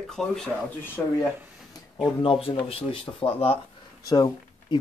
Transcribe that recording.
Closer, I'll just show you all the knobs and obviously stuff like that. So you've